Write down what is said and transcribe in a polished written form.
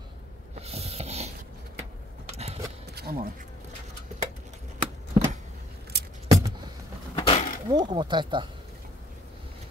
Vámonos. ¿Cómo está esta?